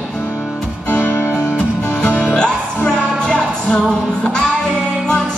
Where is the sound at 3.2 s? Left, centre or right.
Left.